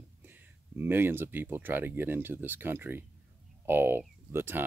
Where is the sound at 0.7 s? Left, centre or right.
Right.